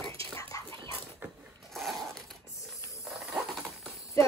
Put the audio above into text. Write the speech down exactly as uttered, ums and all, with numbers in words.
Check out that video. So.